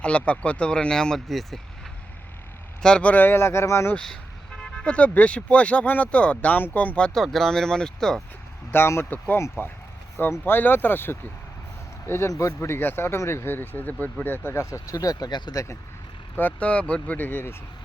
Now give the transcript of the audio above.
আল্লাহ পাক কত বড় নেয়ামত দিয়েছে। তারপরে এলাকার মানুষ তো বেশি পয়সা পায় না তো, দাম কম পায় তো, গ্রামের মানুষ তো দাম একটু কম পায়, কম পাইলেও তারা সুখী। এই যে বটবুটি গাছ অটোমেটিক হয়ে রয়েছে, এই যে বটবুটি একটা গাছ, ছোটো একটা গাছ দেখেন কত বটবুটি হয়ে রয়েছে।